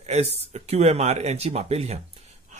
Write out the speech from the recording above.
S Q M R यांची मापे लिहा.